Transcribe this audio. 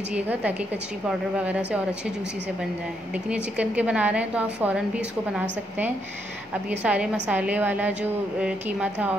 लीजिएगा ताकि कचरी पाउडर वगैरह से और अच्छे जूसी से बन जाए। लेकिन ये चिकन के बना रहे हैं तो आप फ़ौरन भी इसको बना सकते हैं। अब ये सारे मसाले वाला जो कीमा था।